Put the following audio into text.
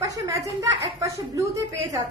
পাশে ম্যাজেন্ডা, এক পাশে ব্লুতে পেয়ে যাচ্ছেন।